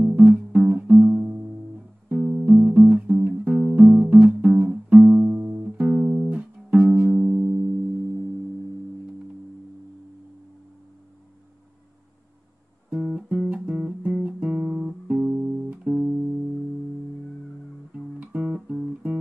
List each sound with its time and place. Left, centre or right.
0.1 s music: centre
12.9 s music: centre
17.9 s music: centre